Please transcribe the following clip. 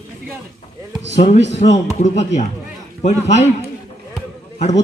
Service from Kudupakia. Point 5.